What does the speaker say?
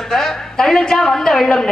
தள்ளுச்சா வந்த வெள்ளம்.